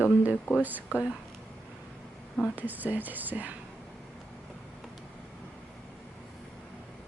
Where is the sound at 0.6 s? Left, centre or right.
Right.